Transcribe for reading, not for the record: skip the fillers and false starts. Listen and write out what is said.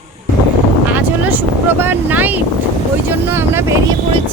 আজ হলো শুক্রবার নাইট, ওই জন্য আমরা বেরিয়ে পড়েছি।